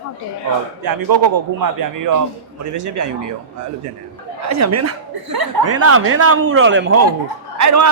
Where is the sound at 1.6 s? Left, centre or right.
Right.